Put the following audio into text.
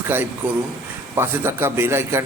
Subscribe করুন, পাশে থাকা বেল আইকন।